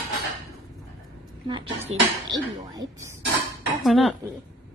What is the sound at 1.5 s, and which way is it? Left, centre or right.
A woman's voice, right.